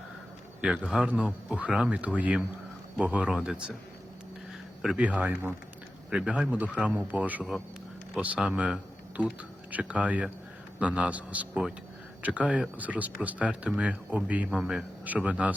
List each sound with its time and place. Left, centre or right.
0.6 s a man's voice: centre
4.9 s a man's voice: right
14.6 s a man's voice: centre
15.0 s speech: right